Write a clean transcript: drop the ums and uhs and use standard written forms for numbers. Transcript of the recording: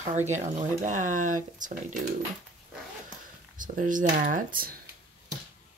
Target on the way back. That's what I do. So there's that.